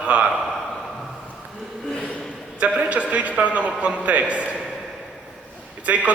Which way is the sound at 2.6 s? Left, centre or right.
Right.